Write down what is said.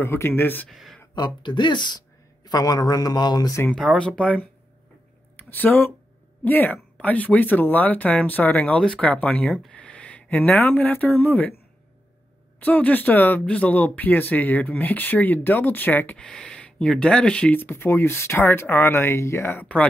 Hooking this up to this if I want to run them all on the same power supply. So yeah, I just wasted a lot of time soldering all this crap on here, and now I'm gonna have to remove it. So just a little PSA here to make sure you double check your data sheets before you start on a project.